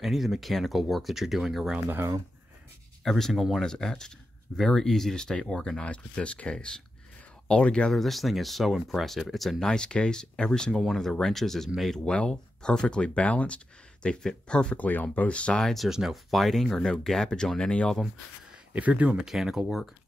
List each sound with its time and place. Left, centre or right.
0.0 s speech: centre
1.9 s speech: right
3.0 s speech: centre
3.6 s speech: centre
7.9 s speech: centre
9.7 s speech: centre
14.8 s speech: left
15.6 s speech: centre
15.9 s speech: centre
16.3 s speech: centre
18.7 s speech: right
19.2 s speech: centre